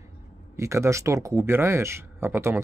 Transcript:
И когда шторку убираешь, а потом